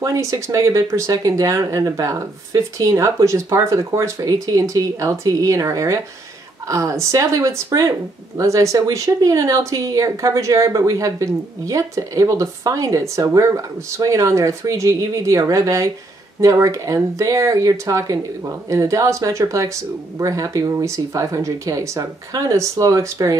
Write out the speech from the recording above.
26 megabit per second down and about 15 up, which is par for the course for AT&T LTE in our area. Sadly, with Sprint, as I said, we should be in an LTE coverage area, but we have been yet to able to find it. So we're swinging on their 3G EVDO Rev A network, and there you're talking, well, in the Dallas Metroplex, we're happy when we see 500K. So kind of slow experience.